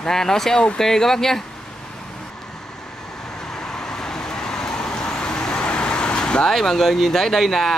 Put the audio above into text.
Là nó sẽ ok các bác nhé. Đấy, mọi người nhìn thấy đây là.